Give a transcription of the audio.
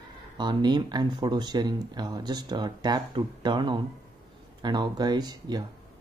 Name and photo sharing, just tap to turn on. And now guys, yeah.